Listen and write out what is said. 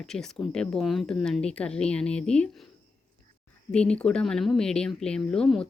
చేసుకుంటే బాగుంటుందండి కర్రీ అనేది. దీన్ని కూడా మనము మీడియం ఫ్లేమ్లో మూత.